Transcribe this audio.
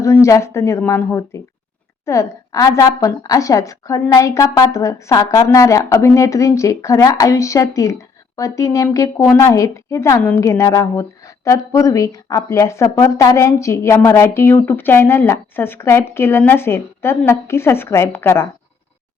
अजून जास्त निर्माण होते. तर आज आपण अशाच खलनायिका पात्र साकारणाऱ्या अभिनेत्रींचे खऱ्या आयुष्यातील पती नेमके कोण आहेत हे जाणून घेणार आहोत. तत्पूर्वी आपल्या सफर ताऱ्यांची या मराठी यूट्यूब चॅनलला सबस्क्राईब केलं नसेल तर नक्की सबस्क्राईब करा.